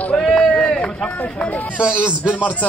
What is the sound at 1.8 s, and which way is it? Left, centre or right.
Speech, right.